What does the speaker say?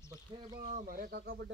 बठे बा म्हारे काका बड्डा।